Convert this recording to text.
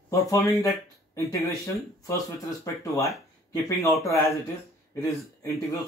Performing that integration first with respect to y, keeping outer as it is, it is integral.